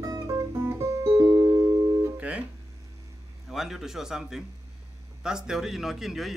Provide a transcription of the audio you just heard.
Okay. I want you to show something. That's the original key, ndio.